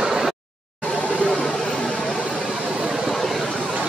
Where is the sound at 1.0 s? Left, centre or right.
Left.